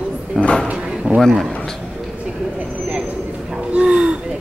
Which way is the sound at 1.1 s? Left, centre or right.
Right.